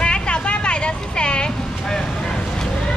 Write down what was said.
来找800的是谁？